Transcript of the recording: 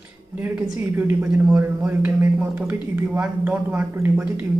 And here you can see if you deposit more and more, you can make more profit. If you don't want to deposit, you